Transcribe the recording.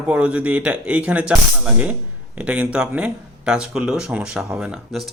তারপরও যদি এটা এইখানে চাপ না লাগে, এটা কিন্তু আপনি টাচ করলেও সমস্যা হবে না। জাস্ট।